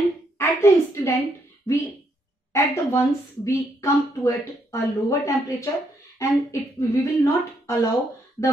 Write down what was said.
At the instant, at the once we come to at a lower temperature, and we will not allow the